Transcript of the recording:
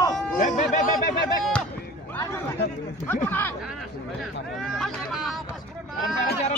Back, back, back, back, back, back, back.